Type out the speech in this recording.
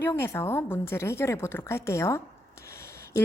활용해서 문제를 해결해 보도록 할게요.